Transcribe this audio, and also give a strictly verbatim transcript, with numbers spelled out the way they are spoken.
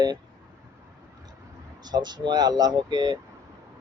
সবসময় আল্লাহকে।